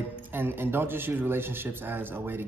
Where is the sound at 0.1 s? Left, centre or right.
Centre.